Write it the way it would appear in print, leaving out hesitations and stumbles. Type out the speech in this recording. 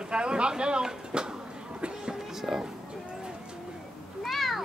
Not now. So.